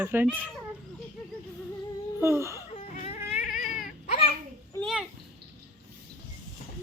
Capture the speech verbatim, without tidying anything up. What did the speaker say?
Friends.